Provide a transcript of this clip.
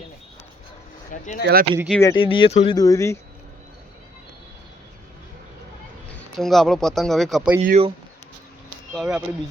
પેલા ફિરકી વેટી દઈએ થોડી દોરી, કેમ કે આપણો પતંગ હવે કપાઈ ગયો. તો હવે આપણે બીજી.